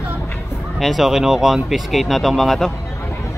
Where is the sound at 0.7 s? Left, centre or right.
Centre.